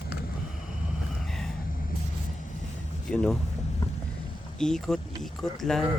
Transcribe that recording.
You know, ikot-ikot lang.